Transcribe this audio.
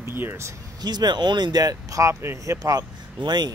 Years. He's been owning that pop and hip hop lane.